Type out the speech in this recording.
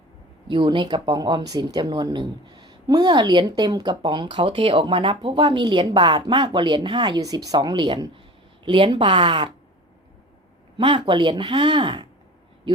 อยู่ในกระป๋องออมสินจำนวนหนึ่ง เมื่อเหรียญเต็มกระป๋องเขาเทออกมานับพบว่ามีเหรียญบาทมากกว่าเหรียญ5อยู่12เหรียญ เหรียญบาท มากกว่าเหรียญ5อยู่